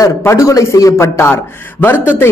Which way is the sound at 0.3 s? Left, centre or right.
Left.